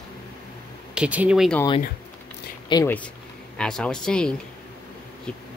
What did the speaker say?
Continuing on. Anyways, as I was saying, you